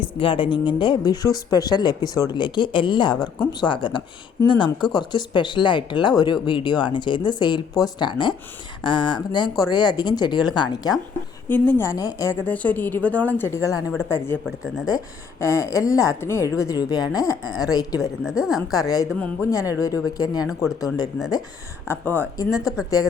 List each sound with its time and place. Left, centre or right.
0.2 s a woman's voice: left; by 14.8 s centre
14.8 s a woman's voice: centre
18.2 s a woman's voice: centre
18.9 s a woman's voice: centre